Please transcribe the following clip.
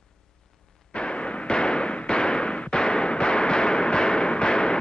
(no speech)